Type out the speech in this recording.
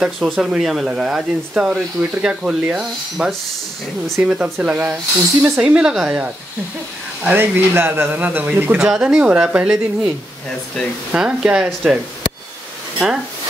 तक social media में लगा है, आज इंस्टा और ट्विटर क्या खोल लिया, बस उसी में तब से लगा है। उसी में सही में लगा है यार। अरे एक रील डाल रहा था ना तो वही कुछ ज़्यादा नहीं हो रहा है पहले दिन ही। हैशटैग। हाँ क्या हैशटैग? हाँ।